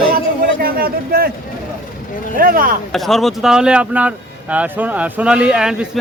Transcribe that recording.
সর্বোচ্চ তাহলে আপনার সোনালী অ্যান্ড।